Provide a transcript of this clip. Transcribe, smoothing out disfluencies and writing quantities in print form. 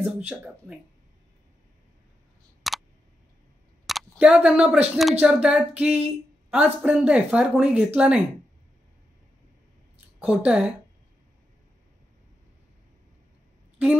जाऊ शकत नाही. त्या त्यांना प्रश्न विचारतायत की आजपर्यंत FIR कोणी घेतला नाही. खोटं आहे. 3